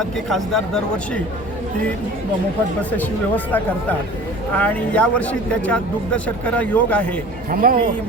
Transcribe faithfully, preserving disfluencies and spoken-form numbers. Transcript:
की खासदार दरवर्षी ही मोफत बसेसची व्यवस्था करतात आणि यावर्षी त्याच्यात दुग्ध शर्करा योग आहे की.